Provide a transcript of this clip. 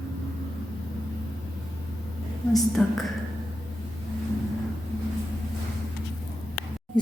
Ось так.